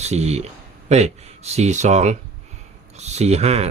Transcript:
4เอ้ย42 45